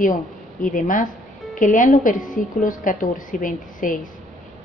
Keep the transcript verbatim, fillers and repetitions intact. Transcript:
Y demás, que lean los versículos catorce y veintiséis.